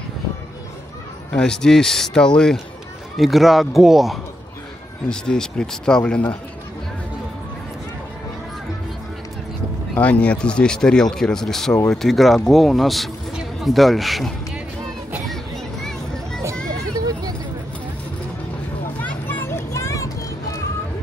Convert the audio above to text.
А здесь столы игра Го здесь представлена. А нет, здесь тарелки разрисовывают. Игра Го у нас дальше.